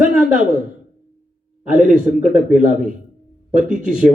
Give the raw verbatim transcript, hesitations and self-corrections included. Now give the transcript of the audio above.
नांदावं, आलेले संकट पेलावे, पतीची सेवा.